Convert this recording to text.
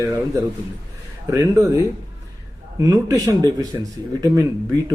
రావడం జరుగుతుంది. రెండోది nutrition deficiency, vitamin B12.